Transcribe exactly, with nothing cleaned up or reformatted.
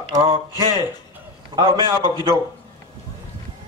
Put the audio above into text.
Okay. Tukomee hapo kidogo.